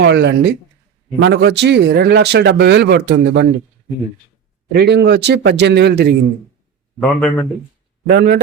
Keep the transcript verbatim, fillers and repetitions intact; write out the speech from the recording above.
వాళ్ళండి. మనకు వచ్చి రెండు లక్షల డెబ్బై వేలు పడుతుంది బండి. రీడింగ్ వచ్చి పద్దెనిమిది వేలు తిరిగింది. Down payment? Down payment.